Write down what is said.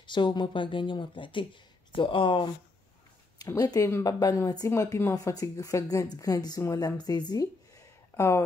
So, mwen pran grenn yo, mwen plante. So, mwen te, m pap ba nou manti, mwen piman fon ti fè grandi sou mwen la, m sezi.